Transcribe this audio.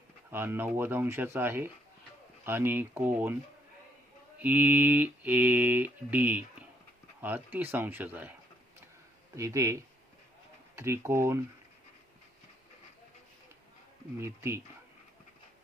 हा 90 अंशाचा आहे आणि कोन EAD हा 30 अंशाचा आहे. तर इथे त्रिकोण मिती.